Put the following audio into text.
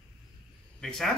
Make sense?